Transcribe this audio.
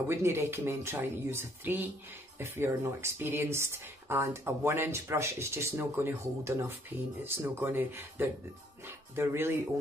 I wouldn't recommend trying to use a 3 if you're not experienced, and a 1-inch brush is just not going to hold enough paint. It's not going to, they're really